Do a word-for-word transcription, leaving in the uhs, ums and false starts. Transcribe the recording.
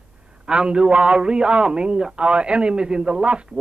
and who are rearming our enemies in the last